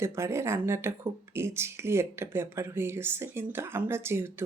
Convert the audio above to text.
পারে রান্নাটা খুব ইজিলি একটা ব্যাপার হয়ে গেছে, কিন্তু আমরা যেহেতু